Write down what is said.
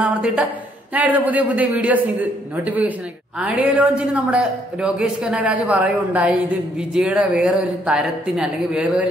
അമർത്തിയിട്ട് ഞാൻ എടുത്ത പുതിയ പുതിയ വീഡിയോസ് നിങ്ങൾക്ക് നോട്ടിഫിക്കേഷൻ. ഓഡിയോ ലോഞ്ചിന് നമ്മുടെ ലോകേഷ് കനകരാജ് പറയുണ്ടായി, ഇത് വിജയുടെ വേറെ ഒരു തരത്തിന് അല്ലെങ്കിൽ വേറെ ഒരു